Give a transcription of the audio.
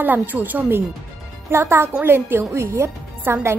Làm chủ cho mình. Lão ta cũng lên tiếng uy hiếp, dám đánh.